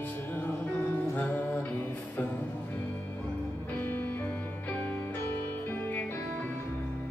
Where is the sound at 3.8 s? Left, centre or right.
Left.